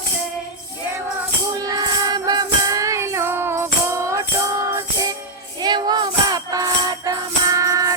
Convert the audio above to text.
છે. એવો ગુલાબ માયલો ગોટો છે, એવો બાપા તમારો.